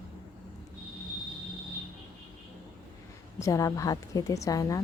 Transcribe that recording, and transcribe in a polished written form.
যারা ভাত খেতে চায় না।